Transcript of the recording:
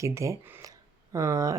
ಹಾಕಿದ್ದೆ.